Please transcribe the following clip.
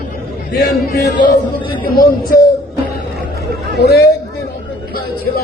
বিএনপির রাজনৈতিক মঞ্চে অনেকদিন অপেক্ষায় ছিলাম।